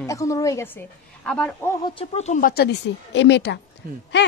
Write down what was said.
এখনো রয়ে গেছে। আবার ও হচ্ছে প্রথম বাচ্চা দিছে এই মেয়েটা, হ্যাঁ।